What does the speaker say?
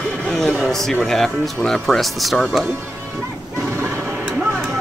And we'll see what happens when I press the start button.